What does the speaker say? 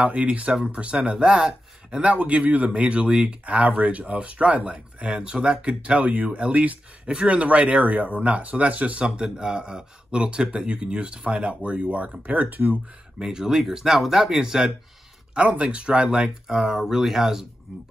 87% of that, and that will give you the major league average of stride length. And so that could tell you at least if you're in the right area or not. So that's just something, a little tip that you can use to find out where you are compared to major leaguers. Now, with that being said, I don't think stride length really has